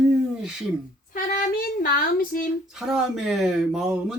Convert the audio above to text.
인심. 사람인 마음심. 사람의 마음은.